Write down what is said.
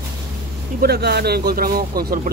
Y por acá nos encontramos con sorpresa.